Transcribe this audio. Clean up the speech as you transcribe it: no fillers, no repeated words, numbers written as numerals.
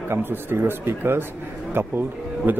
Comes with stereo speakers coupled with